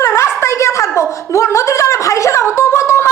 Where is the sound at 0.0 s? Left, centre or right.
Left.